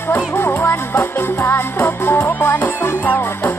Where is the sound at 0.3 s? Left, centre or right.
Left.